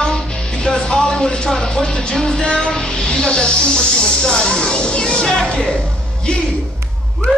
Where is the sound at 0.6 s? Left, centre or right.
Left.